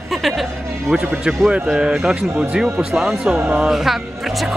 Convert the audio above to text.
Mogoče pričakujete, kakšen bo odziv poslancev na... Ja, pričakujem.